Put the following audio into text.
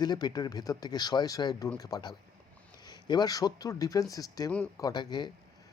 দিলে পেটের ভেতর থেকে শয়ে শয়ে ড্রোনকে পাঠাবে। এবার শত্রুর ডিফেন্স সিস্টেম কটাকে।